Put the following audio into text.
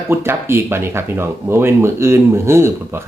กุดจับอีกบัดนี้ครับพี่น้องเมื่อเว้นมืออื่นมือฮื้อพุ่นบ่